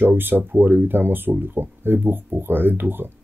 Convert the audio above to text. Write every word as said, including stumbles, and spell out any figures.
შავი საფუარივით ამოსულიყო, ებუყბუყა, ედუღა.